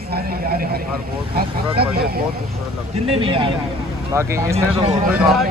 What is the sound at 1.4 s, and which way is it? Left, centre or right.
Speech, right.